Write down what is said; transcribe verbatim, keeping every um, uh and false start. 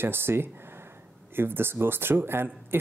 And see if this goes through. And if